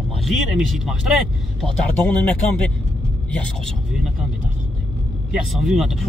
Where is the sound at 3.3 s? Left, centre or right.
Centre.